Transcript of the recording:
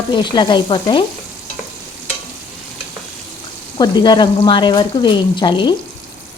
Paste లాగా అయిపోతాయి. కొద్దిగా రంగు మారే వరకు వేయించాలి.